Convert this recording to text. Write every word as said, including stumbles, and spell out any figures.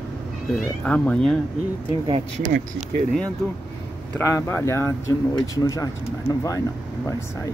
É, amanhã, e tem um gatinho aqui querendo trabalhar de noite no jardim, mas não vai não, não vai sair.